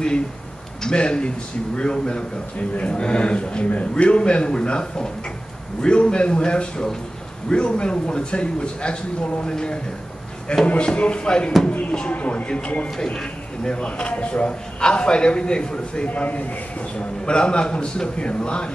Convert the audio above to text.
Men need to see real men of God. Amen. Amen. Real men who are not phony. Real men who have struggles. Real men who want to tell you what's actually going on in their head. And who are still fighting to do what you're doing, get more faith in their life. That's right. I fight every day for the faith I'm in. That's right. But I'm not going to sit up here and lie.